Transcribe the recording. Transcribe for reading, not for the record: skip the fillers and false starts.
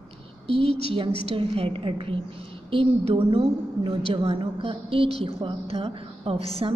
Each youngster had a dream. इन दोनों नौजवानों का एक ही ख्वाब था, ऑफ सम।